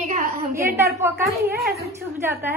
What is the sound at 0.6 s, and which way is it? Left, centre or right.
Speech, centre.